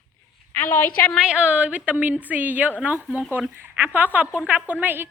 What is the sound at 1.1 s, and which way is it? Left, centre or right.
A woman's voice, centre.